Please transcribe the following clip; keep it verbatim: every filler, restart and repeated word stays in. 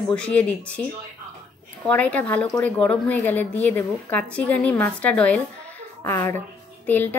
বসিয়ে দিচ্ছি। কড়াইটা ভালো করে গরম হয়ে গেলে দিয়ে দেবো কাচ্চিঘানি মাস্টার্ড অয়েল, আর তেলটা।